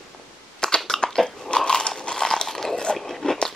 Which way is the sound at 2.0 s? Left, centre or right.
Left.